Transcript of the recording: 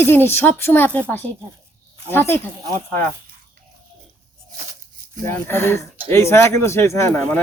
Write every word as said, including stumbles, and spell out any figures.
জিনিস সব সময় আপনার পাশেই থাকে, সাথেই থাকে? আমার ছায়া। The answer is এই ছায়া কিন্তু সেই ছায়া না, মানে।